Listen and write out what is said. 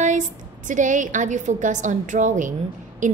Guys, today I will focus on drawing. In